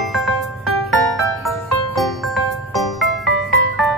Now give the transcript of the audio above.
(no speech)